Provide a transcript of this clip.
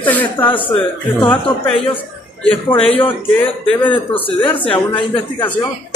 Estos atropellos, y es por ello que debe de procederse a una investigación.